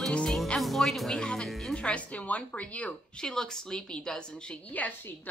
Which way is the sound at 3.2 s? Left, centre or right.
Centre.